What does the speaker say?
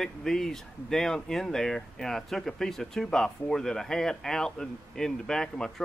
These down in there, and I took a piece of 2x4 that I had out in the back of my truck.